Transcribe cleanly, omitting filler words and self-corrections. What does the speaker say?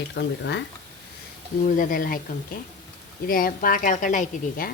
ಇಟ್ಕೊಂಡ್ಬಿಡುವ. ಉಳ್ದದೆಲ್ಲ ಹಾಕೊಂಬಕ್ಕೆ ಇದೆ. ಪಾಕ ಎಳ್ಕೊಂಡು ಆಯ್ತಿದೆ ಈಗ.